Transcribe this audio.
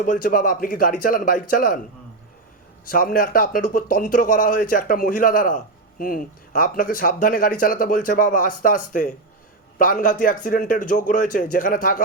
বলছে বাবা, আপনি কি গাড়ি চালান, বাইক চালান? সামনে একটা আপনার উপর তন্ত্র করা হয়েছে একটা মহিলা দ্বারা। আপনাকে সাবধানে গাড়ি চালাতে বলছে বাবা, আস্তে আস্তে। প্রাণঘাতী অ্যাক্সিডেন্টের যোগ রয়েছে, যেখানে থাকা।